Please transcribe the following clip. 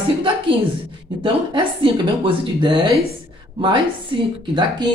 5 dá 15. Então, é 5, é a mesma coisa de 10 mais 5, que dá 15.